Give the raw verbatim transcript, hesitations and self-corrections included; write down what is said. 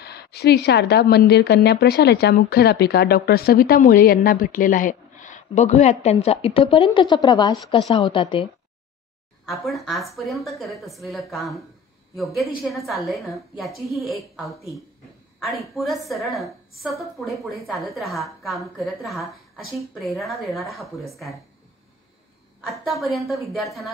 श्री शारदा मंदिर कन्या प्रशालेच्या मुख्याध्यापिका डॉक्टर सविता मुळे यांना भेटलेला आहे. बघूयात त्यांचा इथपर्यंतचा प्रवास कसा होता ते. आपण आजपर्यंत करत असलेलं काम योग्य दिशेनं चाललंय ना, याचीही एक पावती आणि पुरस्सरण सतत पुढे पुढे चालत राहा, काम करत राहा अशी प्रेरणा देणारा हा पुरस्कार. आत्तापर्यंत विद्यार्थ्यांना.